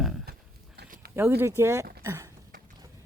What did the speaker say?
여기도 이렇게.